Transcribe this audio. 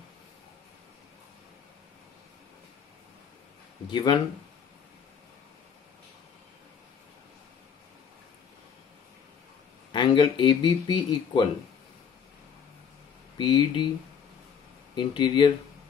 Given angle ABP equal PED interior.